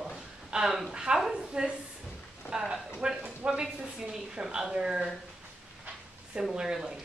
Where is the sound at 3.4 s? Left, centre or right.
Right.